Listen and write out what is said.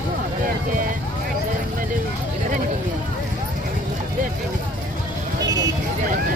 Aber ke.